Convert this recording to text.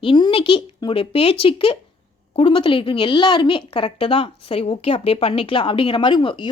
இன்னைக்கு உங்களுடைய பேச்சுக்கு குடும்பத்தில் இருக்கிறவங்க எல்லாருமே கரெக்டு தான், சரி ஓகே அப்படியே பண்ணிக்கலாம் அப்படிங்கிற மாதிரி உங்கள்